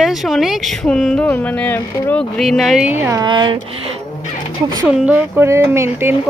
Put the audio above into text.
বেশ অনেক সুন্দর, মানে পুরো গ্রিনারি আর খুব সুন্দর করে মেনটেন।